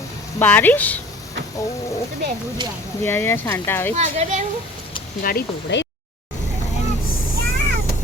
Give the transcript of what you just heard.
બારિશ. ઓ, ધીરા ધીરા છાંટા આવે. ગાડી ધોવડાઈ.